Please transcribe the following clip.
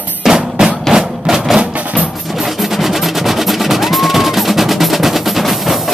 (no speech)